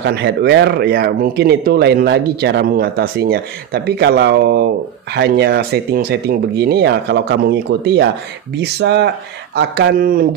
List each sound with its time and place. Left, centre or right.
0.0 s speech: right